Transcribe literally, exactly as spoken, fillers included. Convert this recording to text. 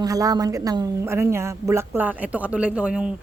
Halaman ng ano niya, bulaklak. Ito katulad ko yung.